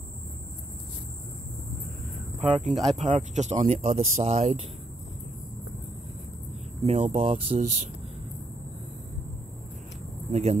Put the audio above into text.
Parking, I parked just on the other side. Mailboxes. And again,